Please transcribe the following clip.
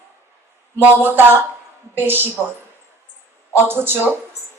মমতা বেশি বড়, অথচ।